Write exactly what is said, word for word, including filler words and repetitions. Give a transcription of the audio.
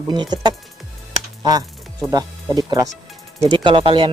Bunyi cetek. Ah, sudah jadi keras. Jadi kalau kalian